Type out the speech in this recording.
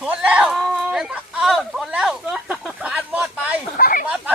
ชนแล้ว เอ้าชนแล้ว คานมอดไปมอดไป